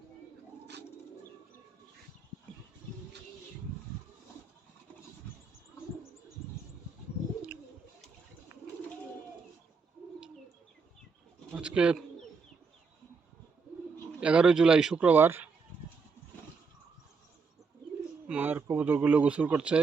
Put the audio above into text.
আজকে 11 জুলাই শুক্রবার। আমার কবুতরগুলো গোসল করছে।